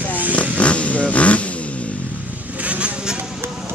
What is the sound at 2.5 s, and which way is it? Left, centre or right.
Vehicle, right.